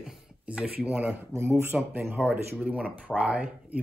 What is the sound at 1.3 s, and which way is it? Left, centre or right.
Speech, right.